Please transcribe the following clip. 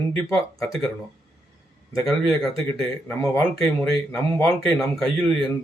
கண்டிப்பாக கற்றுக்கிறணும். இந்த கல்வியை கற்றுக்கிட்டு நம்ம வாழ்க்கை முறை, நம் வாழ்க்கை நம் கையில்.